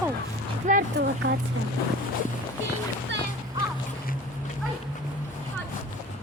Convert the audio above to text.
Четверта локація.